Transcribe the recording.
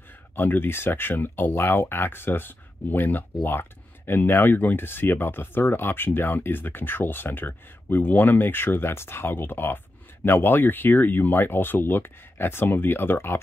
under the section Allow Access When Locked. And now you're going to see about the third option down is the control center. We want to make sure that's toggled off. Now, while you're here, you might also look at some of the other options.